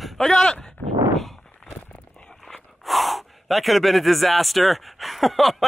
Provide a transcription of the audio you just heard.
I got it. That could have been a disaster. Oh my